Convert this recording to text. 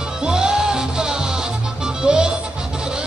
¡Vuelta! 2, 3.